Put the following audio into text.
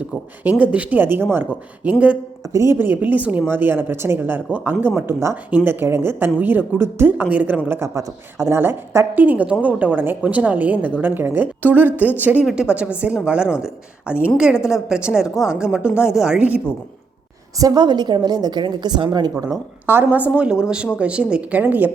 இருக்கும், எங்கே திருஷ்டி அதிகமாக இருக்கும், எங்கே பெரிய பெரிய பில்லி சூனியம் மாதிரியான பிரச்சனைகள்லாம் இருக்கோ அங்கே மட்டும்தான் இந்த கிழங்கு தன் உயிரை கொடுத்து அங்கே இருக்கிறவங்களை காப்பாற்றும். அதனால் கட்டி நீங்கள் தொங்க விட்ட உடனே கொஞ்ச நாள்லேயே இந்த கருடன் கிழங்கு துளிர்த்து செடி விட்டு பச்சை பசேல்னு வளரும். அது எங்கே இடத்துல பிரச்சனை இருக்கோ அங்கே மட்டும்தான் இது அழுகி போகும். செவ்வாய் வெள்ளிக்கிழமையில இந்த கிழங்குக்கு சாம்பிராணி போடணும். 6 மாதமோ இல்லை 1 வருஷமோ கழிச்சு இந்த கிழங்கு.